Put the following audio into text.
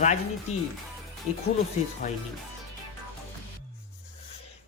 রাজনীতি এখনও শেষ হয়নি।